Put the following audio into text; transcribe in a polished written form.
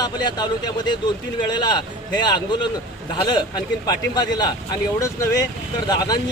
आपल्या तालुक्यामध्ये 2-3 वेळेला हे आंदोलन झालं, आणखीन पाठिंबा दिला. आणि एवढंच नव्हे तर दादांनी.